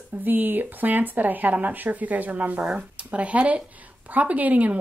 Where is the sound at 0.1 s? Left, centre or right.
Right.